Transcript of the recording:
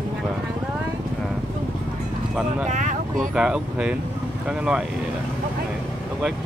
Và bán cua cá ốc hến, các cái loại ốc ếch.